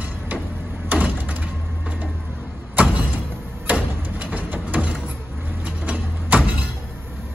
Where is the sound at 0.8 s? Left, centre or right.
Right.